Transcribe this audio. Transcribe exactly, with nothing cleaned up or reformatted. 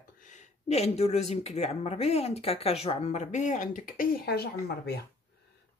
اللي عنده لوز يمكن له يعمر به، عندك acajou عمر به، عندك اي حاجة عمر بها.